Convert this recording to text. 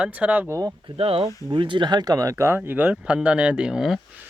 관찰하고 그 다음 물질을 할까 말까 이걸 판단해야 돼요.